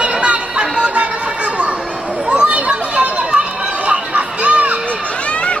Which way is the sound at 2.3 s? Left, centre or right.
Right.